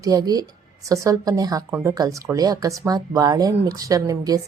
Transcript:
ರೀತಿಯಾಗಿ ಸ್ವಲ್ಪನೇ ಹಾಕ್ಕೊಂಡು ಕಲಿಸ್ಕೊಳ್ಳಿ. ಅಕಸ್ಮಾತ್ ಬಾಳೆಹಣ್ಣು ಮಿಕ್ಸ್ಚರ್ ನಿಮಗೆ.